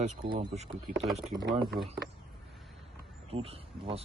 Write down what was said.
Китайську лампочку, китайський бампер. Тут два.